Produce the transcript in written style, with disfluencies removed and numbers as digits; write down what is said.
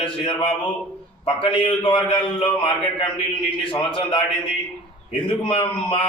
శ్రీధర్ బాబు, పక్క నియోజకవర్గాల్లో మార్కెట్ కమిటీలు నిండి సంవత్సరం దాటింది. ఎందుకు మా